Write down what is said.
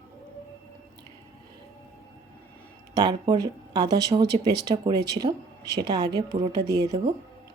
তারপর আদা সহ যে পেস্টটা করেছিলাম সেটা আগে পুরোটা দিয়ে দেবো।